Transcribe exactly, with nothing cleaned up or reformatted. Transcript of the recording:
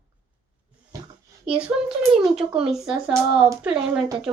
이게 손줄림이 조금 있어서 플레잉할 때 좀.